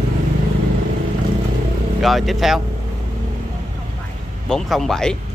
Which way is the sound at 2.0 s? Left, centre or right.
Centre.